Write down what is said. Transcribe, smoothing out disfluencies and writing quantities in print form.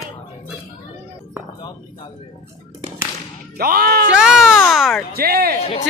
Shot.